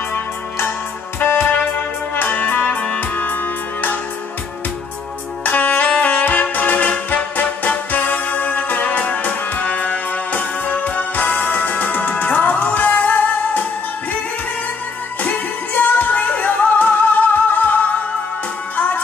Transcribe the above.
겨울에 피는 흰 장미여.